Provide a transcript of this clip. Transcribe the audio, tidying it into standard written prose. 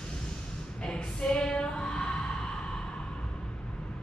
Exhale.